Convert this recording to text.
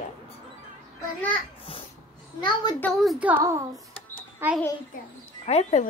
But not with those dolls. I hate them. I play with.